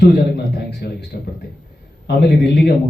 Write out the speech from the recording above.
ಜನಕ್ಕೆ ನಾನು thanks ಹೇಳೋಕ್ಕೆ ಇಷ್ಟಪಡ್ತೀನಿ. ಆಮೇಲೆ ಇದು ಇಲ್ಲಿಗೆ.